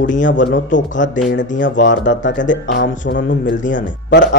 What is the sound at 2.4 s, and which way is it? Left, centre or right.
Speech, left.